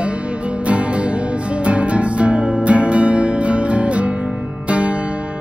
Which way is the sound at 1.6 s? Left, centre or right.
Right.